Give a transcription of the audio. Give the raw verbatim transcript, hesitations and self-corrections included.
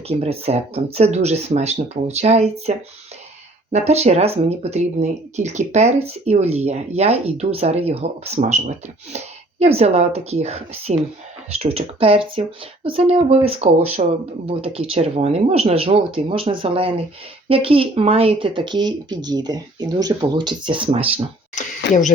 Таким рецептом. Це дуже смачно виходить. На перший раз мені потрібний тільки перець і олія. Я йду зараз його обсмажувати. Я взяла таких сім штучок перців. Ну, це не обов'язково, що був такий червоний. Можна жовтий, можна зелений. Який маєте, такий підійде. І дуже вийде смачно. Я вже